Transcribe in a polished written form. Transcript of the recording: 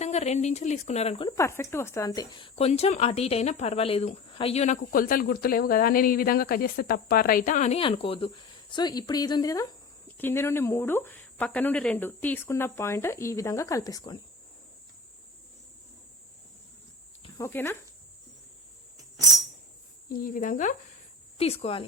విధంగా 2 ఇంచులు తీసుకున్నారనుకోండి పర్ఫెక్ట్గా వస్తుంది అంతే. కొంచెం అటు ఇటు అయినా పర్వాలేదు. అయ్యో నాకు కొలతలు గుర్తులేవు కదా, నేను ఈ విధంగా కట్ చేస్తే తప్ప రైటా అని అనుకోవద్దు. సో ఇప్పుడు ఇది ఉంది కదా, కింది నుండి 3 పక్క నుండి 2 తీసుకున్న పాయింట్ ఈ విధంగా కలిపేసుకోండి. ఓకేనా? ఈ విధంగా తీసుకోవాలి.